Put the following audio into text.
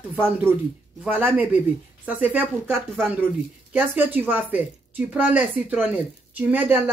Vendredi. Voilà mes bébés. Ça se fait pour 4 vendredis. Qu'est-ce que tu vas faire? Tu prends les citronnelles, tu mets dans la